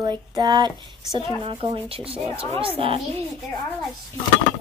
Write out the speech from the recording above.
Like that, except I'm not going to, so let's erase that. There are like small.